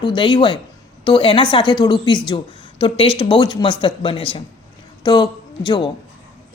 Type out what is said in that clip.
દહીં હોય તો એના સાથે થોડું પીસજો, તો ટેસ્ટ બહુ જ મસ્ત બને છે. તો જુઓ.